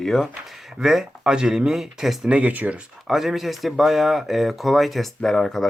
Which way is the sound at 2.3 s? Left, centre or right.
Right.